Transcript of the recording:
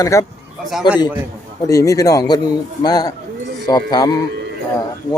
ครับ พอดีมีพี่น้องเพิ่นมาสอบถาม งัว